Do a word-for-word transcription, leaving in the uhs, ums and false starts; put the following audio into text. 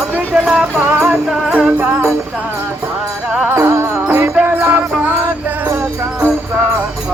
भिजला पातकांचा सारा. भिजला पातकांचा.